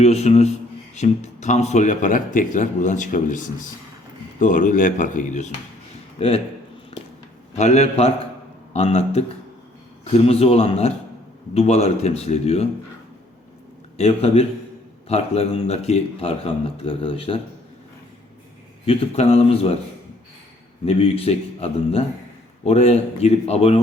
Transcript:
Duruyorsunuz. Şimdi tam sol yaparak tekrar buradan çıkabilirsiniz. Doğru L parka gidiyorsunuz. Evet. Paralel park anlattık. Kırmızı olanlar dubaları temsil ediyor. Evkabir parklarındaki parkı anlattık arkadaşlar. YouTube kanalımız var. Nebi Yüksek adında. Oraya girip abone